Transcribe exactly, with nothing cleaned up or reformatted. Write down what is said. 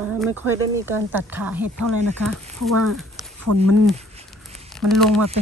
ไม่ค่อยได้มีการตัดขาเห็ดเท่าไหร่นะคะ เพราะว่าฝนมัน มันลงมาเป็น